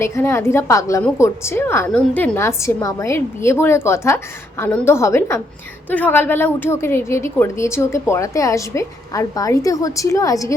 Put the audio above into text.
এখানে আধিরা পাগলামো করছে, আনন্দে নাচছে, মামায়ের বিয়ে বলে কথা, আনন্দ হবে না? তো সকালবেলা উঠে ওকে রেডি রেডি করে দিয়েছি, ওকে পড়াতে আসবে। আর বাড়িতে হচ্ছিল আজকে।